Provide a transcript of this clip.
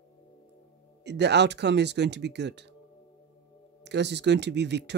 The outcome is going to be good because it's going to be victorious.